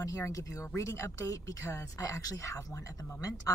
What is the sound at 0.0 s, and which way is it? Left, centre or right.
Speech, left.